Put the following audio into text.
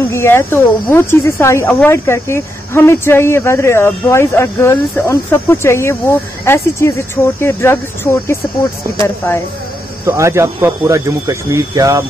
गया है, तो वो चीज़ें सारी अवॉइड करके हमें चाहिए, वेदर बॉयज़ और गर्ल्स, उन सबको चाहिए वो ऐसी चीज़ें छोड़ के, ड्रग्स छोड़ के स्पोर्ट्स की तरफ आए। तो आज आपका पूरा जम्मू कश्मीर क्या।